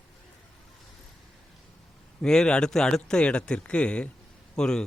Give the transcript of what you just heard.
வேறு அடுத்த இடத்திற்கு ஒரு